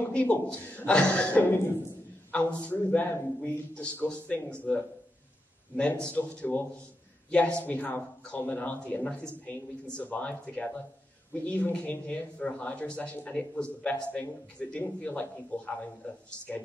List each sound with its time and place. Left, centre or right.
0.1 s a man's voice: centre